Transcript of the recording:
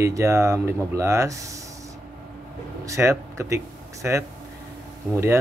Jam 15 set, ketik set, kemudian.